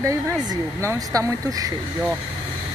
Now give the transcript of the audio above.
Bem vazio, não está muito cheio, ó.